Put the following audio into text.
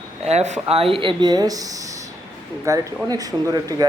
FI ABS। গাড়িটি অনেক সুন্দর একটি গাড়ি।